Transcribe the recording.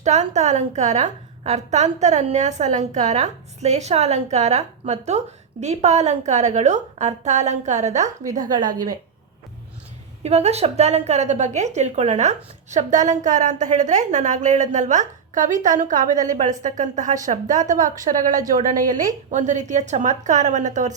ದೃಷ್ಟಾಂತಾಲಂಕಾರ, ಅರ್ಥಾಂತರನ್ಯಾಸಾಲಂಕಾರ, ಶ್ಲೇಷಾಲಂಕಾರ ಮತ್ತು ದೀಪಾಲಂಕಾರಗಳು ಅರ್ಥಾಲಂಕಾರದ ವಿಧಗಳಾಗಿವೆ. ಇವಾಗ ಶಬ್ದಾಲಂಕಾರದ ಬಗ್ಗೆ ತಿಳ್ಕೊಳ್ಳೋಣ. ಶಬ್ದಾಲಂಕಾರ ಅಂತ ಹೇಳಿದ್ರೆ ನಾನು ಆಗಲೇ ಹೇಳದ್ನಲ್ವಾ, ಕವಿ ತಾನು ಕಾವ್ಯದಲ್ಲಿ ಬಳಸ್ತಕ್ಕಂತಹ ಶಬ್ದ ಅಥವಾ ಅಕ್ಷರಗಳ ಜೋಡಣೆಯಲ್ಲಿ ಒಂದು ರೀತಿಯ ಚಮತ್ಕಾರವನ್ನು.